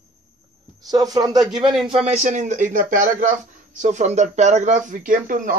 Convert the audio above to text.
So from the given information in the paragraph, so from that paragraph we came to